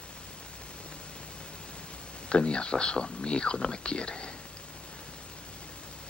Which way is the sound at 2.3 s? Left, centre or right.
Left.